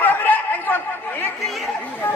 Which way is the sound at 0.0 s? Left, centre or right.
Left.